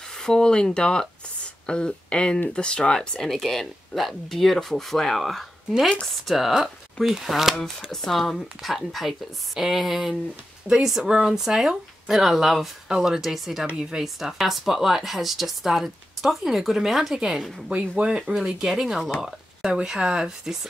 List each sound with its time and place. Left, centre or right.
0.1 s speech: centre
7.9 s speech: centre
14.0 s speech: centre
17.6 s speech: right
18.3 s speech: centre